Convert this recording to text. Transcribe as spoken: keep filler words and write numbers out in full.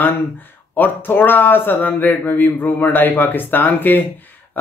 और थोड़ा सा रन रेट में भी इम्प्रूवमेंट आई पाकिस्तान के।